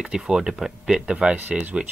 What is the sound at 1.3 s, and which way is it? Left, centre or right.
Speech, right.